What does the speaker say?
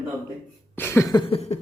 Rebbi.